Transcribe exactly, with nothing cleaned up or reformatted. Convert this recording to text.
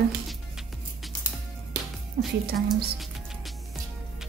A few times.